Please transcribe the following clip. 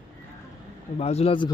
बाजूलाच.